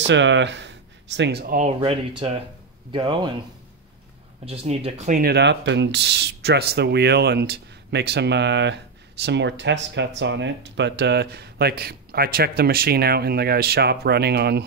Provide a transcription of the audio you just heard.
This thing's all ready to go, and I just need to clean it up and dress the wheel and make some more test cuts on it. But like, I checked the machine out in the guy's shop running on